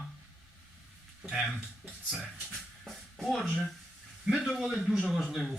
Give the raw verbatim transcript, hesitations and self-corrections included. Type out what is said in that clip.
М С. Отже, ми довели дуже важливу.